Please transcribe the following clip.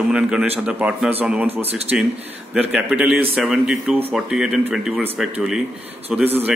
Jamuna and Ganesh are the partners on 1/4/16. Their capital is 72, 48 and 24 respectively. So this is